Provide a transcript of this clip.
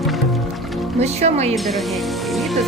Ну що, мої дорогенькі, літо.